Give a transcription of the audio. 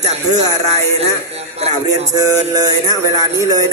จัดเพื่ออะไรนะกราบเรียนเชิญเลยนะ เวลานี้เลย